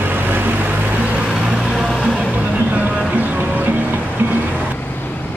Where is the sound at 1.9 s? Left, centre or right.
Centre.